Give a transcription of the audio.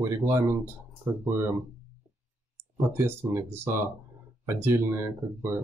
Регламент как бы ответственных за отдельные как бы.